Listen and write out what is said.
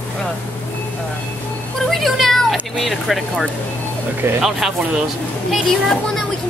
What do we do now? I think we need a credit card. Okay. I don't have one of those. Hey, do you have one that we can